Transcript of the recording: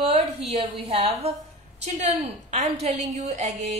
Word here we have, children, I am telling you again.